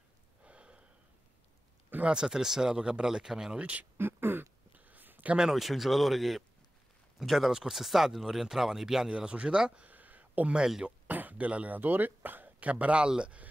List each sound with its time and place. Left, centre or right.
0.4 s gasp: right
2.0 s speech: centre
3.5 s speech: right
4.0 s a sound: right
5.5 s speech: centre; by 10.5 s right
11.1 s a sound: right
11.8 s speech: right